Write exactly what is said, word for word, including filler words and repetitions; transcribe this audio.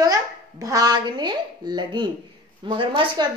होगा? भागने लगी। मगरमच्छ का।